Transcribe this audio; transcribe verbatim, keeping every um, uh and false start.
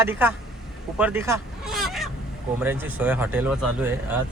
दिखा, ऊपर दिखा. कोंबड्यांची सोय हॉटेलवर चालू आहे आज.